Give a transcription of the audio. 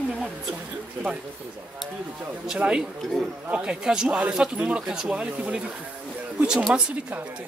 Memorizzo. Vai. Ce l'hai? Ok, casuale, hai fatto un numero casuale che volevi tu. Qui c'è un mazzo di carte.